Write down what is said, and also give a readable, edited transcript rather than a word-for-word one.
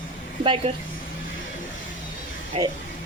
Bye कर.